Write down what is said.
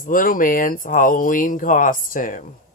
Little man's Halloween costume.